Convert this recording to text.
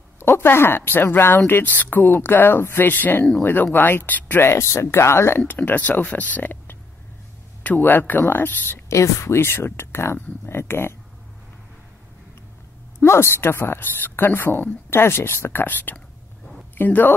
Or perhaps a rounded schoolgirl vision with a white dress, a garland and a sofa set to welcome us if we should come again. Most of us conformed, as is the custom. In those